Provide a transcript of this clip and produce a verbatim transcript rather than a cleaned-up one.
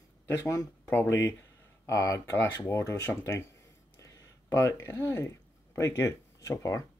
This one, probably a glass of water or something. But hey, pretty good so far.